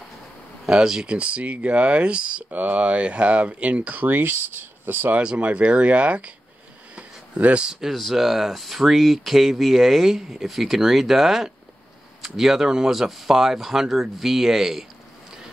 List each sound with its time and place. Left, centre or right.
0.7 s speech: centre
1.1 s speech: right
5.2 s speech: right
7.3 s speech: right
7.6 s speech: centre